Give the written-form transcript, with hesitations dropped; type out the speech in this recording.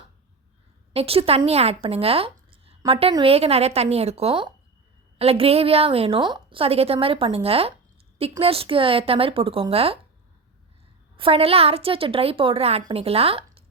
Next தண்ணி add பண்ணுங்கள். Mutton வேக நிறையா தண்ணி எடுக்கும். நல்லா கிரேவியாக வேணும். ஸோ அதுக்கேற்ற மாதிரி பண்ணுங்கள். திக்னஸ்க்கு ஏற்ற மாதிரி போட்டுக்கோங்க. ஃபைனலாக அரைச்சி வச்ச ட்ரை பவுடரை ஆட் பண்ணிக்கலாம்.